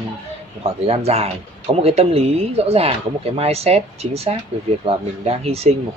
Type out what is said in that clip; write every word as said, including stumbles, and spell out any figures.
một khoảng thời gian dài, có một cái tâm lý rõ ràng, có một cái mindset chính xác về việc là mình đang hy sinh một.